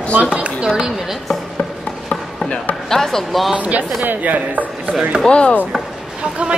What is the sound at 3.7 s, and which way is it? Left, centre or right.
Speech, right.